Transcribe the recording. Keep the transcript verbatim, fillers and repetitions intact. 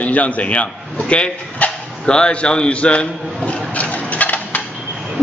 形象怎样？OK，可爱小女生。